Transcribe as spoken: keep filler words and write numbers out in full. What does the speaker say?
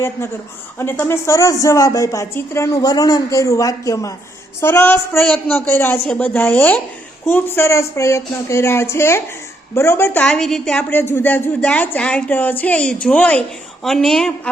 પ્રયત્ન કર્યો અને તમે સરસ જવાબ આપ્યા, ચિત્રનું વર્ણન કર્યું વાક્યમાં. સરસ પ્રયત્ન કર્યા છે બધાએ, ખૂબ સરસ પ્રયત્ન કર્યા છે, બરોબર? તો આવી રીતે આપણે જુદા જુદા ચાર્ટ છે એ જોઈ અને.